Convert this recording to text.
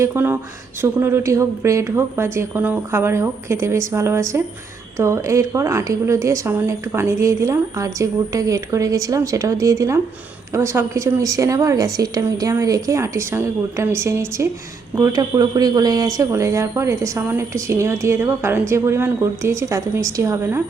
যে কোনো শুকনো রুটি হোক, ব্রেড হোক বা যে কোনো খাবারে হোক, খেতে বেশ ভালোবাসে। তো এরপর আটিগুলো দিয়ে সামান্য একটু পানি দিয়ে দিলাম, আর যে গুড়টা গ্রেট করে গেছিলাম সেটাও দিয়ে দিলাম। এবার সব কিছু মিশিয়ে নেবো, আর গ্যাস হিটটা মিডিয়ামে রেখে আটির সঙ্গে গুড়টা মিশিয়ে নিচ্ছি। গুড়টা পুরোপুরি গলে গেছে। গলে যাওয়ার পর এতে সামান্য একটু চিনিও দিয়ে দেবো, কারণ যে পরিমাণ গুড় দিয়েছি তাতে মিষ্টি হবে না।